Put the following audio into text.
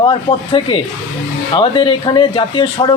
হওয়ার পর থেকে আমাদের এখানে জাতীয় সড়ক।